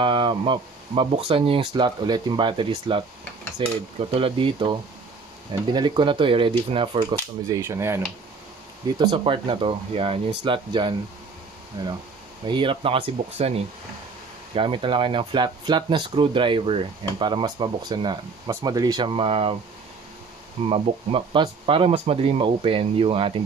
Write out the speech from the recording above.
mabuksan nyo yung slot ulit, yung battery slot. Kasi katulad dito, yan, binalik ko na to eh, ready na for customization. Ayan, oh. Dito sa part na to, yan, yung slot dyan, ano, mahirap na kasi buksan eh. Gamit na lang kayo ng flat na screwdriver. Yan, para mas mabuksan na, mas madali siya para mas madali ma-open yung ating